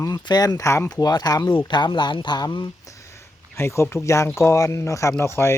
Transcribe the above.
แฟนถามผัวถามลูกถามหลานถาม ให้ครบทุกอย่างก่อนเนาะครับเนาะค่อย